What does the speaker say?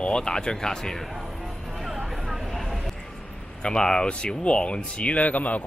我打張卡先啊。咁啊，小王子咧，咁啊。